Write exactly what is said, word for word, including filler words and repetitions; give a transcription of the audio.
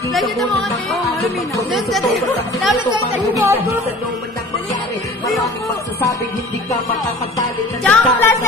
Flash ito mga te. Oo, alam yun. Doon ka, te. Lapit ka, te. Magsasabing hindi ka makakasali. Jump flash.